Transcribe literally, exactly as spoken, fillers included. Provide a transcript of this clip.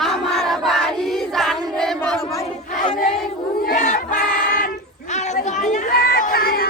আমার বাড়ি জানবে বাবু খাইবে গুয়ে পান আর।